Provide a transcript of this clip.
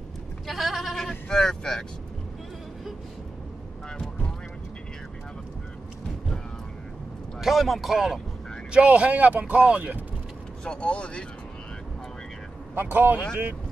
In Fairfax. All right, well, call me when you get here. We have a booth. Tell him I'm calling him. Joel, hang up. I'm calling you. So all of these. I'm calling you, dude.